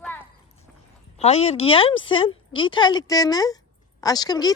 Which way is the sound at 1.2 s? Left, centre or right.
Centre.